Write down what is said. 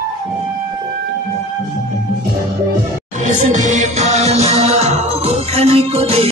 गोर्खालीको।